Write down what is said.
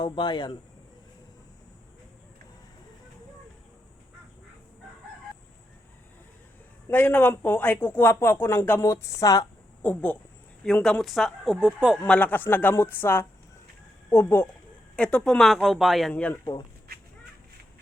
Kaubayan. Ngayon naman po ay kukuha po ako ng gamot sa ubo. Yung gamot sa ubo po, malakas na gamot sa ubo. Ito po mga kaubayan, yan po.